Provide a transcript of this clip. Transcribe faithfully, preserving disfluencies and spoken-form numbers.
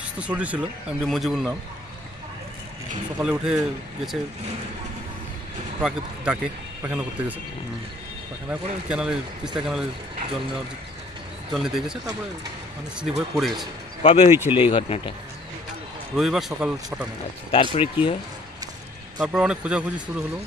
সুস্থ শরীর ছিল, এমডি মুজিবুর নাম। সকালে উঠে গেছে প্রাকৃতিক ডাকে, পায়খানা করতে গেছে। পায়খানা করে ক্যানালের, তিস্তা ক্যানালের জল নেওয়ার জল নিতে গেছে, তারপরে মানে স্লিপ হয়ে পড়ে গেছে। কবে হয়েছিল এই ঘটনাটা? রবিবার সকাল ছটা নাগাদ। আচ্ছা, তারপরে কি হয়? তারপরে অনেক খোঁজাখুঁজি শুরু হলো।